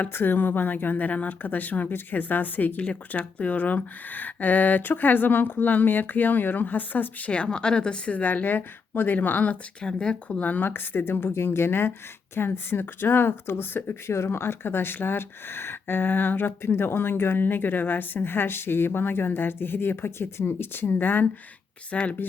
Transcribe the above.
Tığımı bana gönderen arkadaşımı bir kez daha sevgiyle kucaklıyorum. Çok her zaman kullanmaya kıyamıyorum. Hassas bir şey ama arada sizlerle modelimi anlatırken de kullanmak istedim. Bugün gene kendisini kucak dolusu öpüyorum arkadaşlar. Rabbim de onun gönlüne göre versin her şeyi. Bana gönderdiği hediye paketinin içinden güzel bir